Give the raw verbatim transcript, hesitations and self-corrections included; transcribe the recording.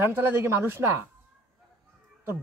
Van চালা দেখি মানুষ না। তোর।